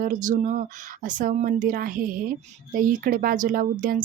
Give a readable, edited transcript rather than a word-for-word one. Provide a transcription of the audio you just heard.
जुनं असं मंदिर आहे हे. तर इकडे बाजूला उद्यान.